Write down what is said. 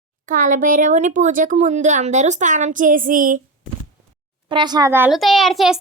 కాలభైరవుని పూజకు ముందు అందరూ స్నానం చేసి ప్రసాదాలు తయారు చేస్తారు.